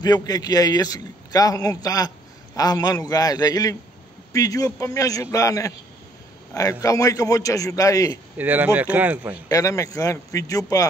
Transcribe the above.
Ver o que que é. Esse carro não tá armando gás. Aí ele pediu para me ajudar, né? Aí, calma aí que eu vou te ajudar aí. Ele era mecânico, pai? Era mecânico. Pediu para.